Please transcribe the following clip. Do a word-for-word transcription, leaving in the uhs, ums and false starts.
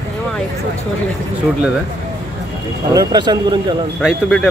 ఏమో ఆ ఎపిసోడ్ చూడలేదు. చూడలేదా? పల్లవి ప్రశాంత్ గురించి ఎలా ఉంది? రైతు బిడ్డ.